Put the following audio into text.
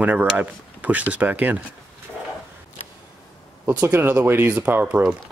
Whenever I push this back in. Let's look at another way to use the PowerProbe.